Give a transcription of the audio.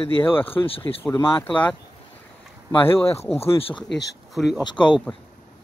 Die heel erg gunstig is voor de makelaar, maar heel erg ongunstig is voor u als koper.